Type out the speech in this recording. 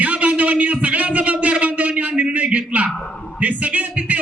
या बांधवांनी, या सगळ्या जबाबदार बांधवांनी हा निर्णय घेतला. हे सगळे तिथे.